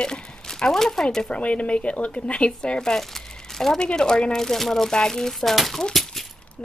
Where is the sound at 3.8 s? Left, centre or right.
Left.